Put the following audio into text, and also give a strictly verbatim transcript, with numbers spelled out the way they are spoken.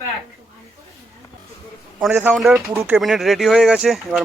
অনিতা সাউন্ডের পুরো cabinet ready হয়ে গেছে। এবার।